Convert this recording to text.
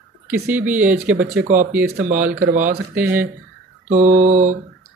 किसी भी एज के बच्चे को आप ये इस्तेमाल करवा सकते हैं। तो।